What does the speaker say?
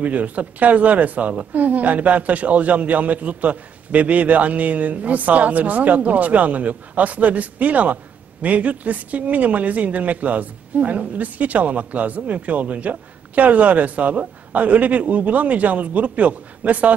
Biliyoruz. Tabii kâr zarar hesabı. Yani ben taşı alacağım diye ameliyat tutup da bebeği ve annenin sağlığını riske atmanın hiçbir anlamı yok. Aslında risk değil ama mevcut riski minimalize indirmek lazım. Yani riski hiç almamak lazım mümkün olduğunca. Kâr zarar hesabı. Yani öyle bir uygulamayacağımız grup yok. Mesela